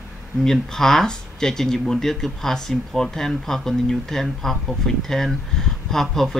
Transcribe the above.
មាន past ចែកចេញជា4ទៀតគឺ past simple tense, past continuous tense, past perfect tense, past perfect.